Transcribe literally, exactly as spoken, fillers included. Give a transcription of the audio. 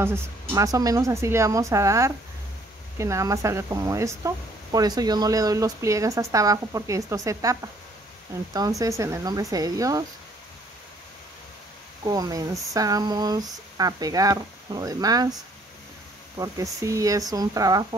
Entonces, más o menos así le vamos a dar, que nada más salga como esto. Por eso yo no le doy los pliegues hasta abajo, porque esto se tapa. Entonces, en el nombre de Dios, comenzamos a pegar lo demás, porque sí es un trabajo.